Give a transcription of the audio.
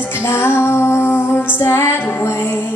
Clouds that way.